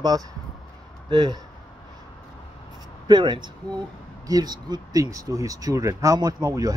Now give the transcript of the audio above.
About the parent who gives good things to his children, how much more will your